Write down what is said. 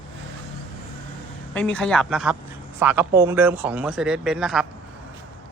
ไม่มีขยับนะครับ ฝากระโปรงเดิมของ Mercedes-Benz นะครับ